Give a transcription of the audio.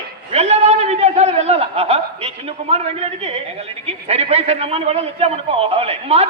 వెళ్ళరాని విదేశాలు వెళ్ళాల. నీ చిన్న కుమారుడు వెంకరెడ్డికి సరిపోయి సరి నమ్మని కూడా ఇచ్చామనుకో. మాట.